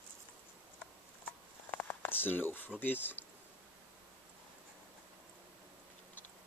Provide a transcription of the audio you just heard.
Some little froggies.